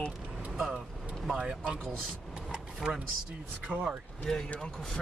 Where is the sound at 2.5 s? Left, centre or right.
Centre.